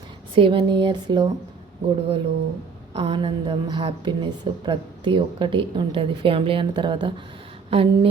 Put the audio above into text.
7 ఇయర్స్లో గొడవలు, ఆనందం, హ్యాపీనెస్ ప్రతి ఒక్కటి ఉంటుంది. ఫ్యామిలీ అన్న తర్వాత అన్నీ.